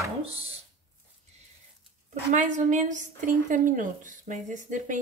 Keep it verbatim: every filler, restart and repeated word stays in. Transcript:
Por mais ou menos trinta minutos, mas isso depende.